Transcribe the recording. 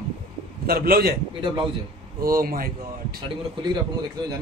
ତାର ବ୍ଲାଉଜ ହେ? ଏଇଟା ବ୍ଲାଉଜ ହେ। ଓ ମାଇ ଗଡ୍। ଶାଢ଼ୀ ମୋର ଖୋଲିକିରି ଆପଣଙ୍କୁ ଦେଖିଦେବେ, ଜାନି।